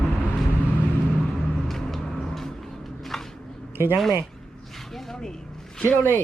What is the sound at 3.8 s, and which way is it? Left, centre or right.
Speech, right.